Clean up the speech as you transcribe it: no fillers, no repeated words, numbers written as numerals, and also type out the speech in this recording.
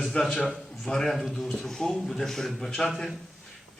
Здача в оренду довгострокову буде передбачати.